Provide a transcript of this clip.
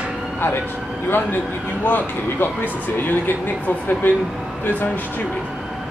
Alex, you own it, you work here, you got a business here, you're going to get nicked for flipping doing something stupid.